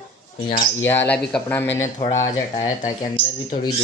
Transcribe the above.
तो यहाँ ये वाला भी कपड़ा मैंने थोड़ा आज हटाया ताकि अंदर भी थोड़ी।